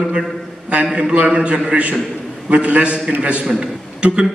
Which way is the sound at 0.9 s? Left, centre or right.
Right.